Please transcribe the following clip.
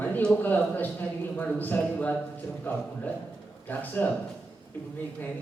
మళ్ళీ ఒక ప్రశ్న అడిగి మరొకసారి వాదించడం కాకుండా, డాక్టర్ సాబ్, ఇప్పుడు మీకు నేను.